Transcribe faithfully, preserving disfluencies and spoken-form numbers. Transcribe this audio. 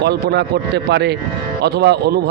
কল্পনা করতে পারে অথবা অনুভব।